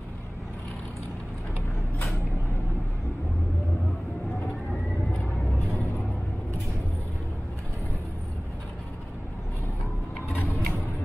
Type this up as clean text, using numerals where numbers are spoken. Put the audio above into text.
(no speech)